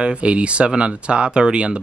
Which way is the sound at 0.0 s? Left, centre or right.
Right.